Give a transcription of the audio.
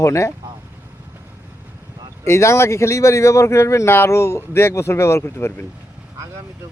হনে এই জানলা কি খালি এবারই ব্যবহার করে পারবেন না আরো 2-1 বছর ব্যবহার করতে পারবেন? আগামীতে।